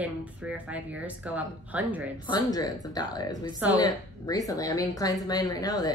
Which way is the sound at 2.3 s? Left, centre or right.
Centre.